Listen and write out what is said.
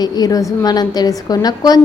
ఈరోజు మనం తెలుసుకున్న.